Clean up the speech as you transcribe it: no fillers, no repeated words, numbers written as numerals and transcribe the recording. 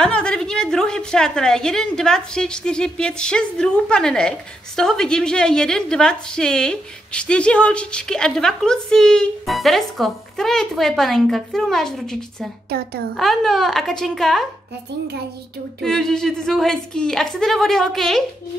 Ano, tady vidíme druhy, přátelé. 1, 2, 3, 4, 5, 6 druhů panenek. Z toho vidím, že je 1, 2, 3, 4 holčičky a 2 kluci. Teresko, která je tvoje panenka? Kterou máš v ručičce? Toto. Ano, a Kačenka? Kačenka je tuto. Ježiši, ty jsou hezký. A chcete do vody, holky?